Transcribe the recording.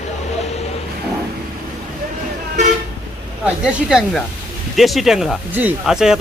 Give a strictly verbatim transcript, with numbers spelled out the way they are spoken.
ভাই, দেশি ট্যাংরা। দেশি ট্যাংরা। জি। আচ্ছা।